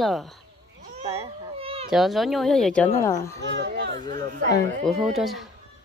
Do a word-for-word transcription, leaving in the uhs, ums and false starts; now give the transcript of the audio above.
Cho rõ nhau cho cho nó là ừ, của hô cho.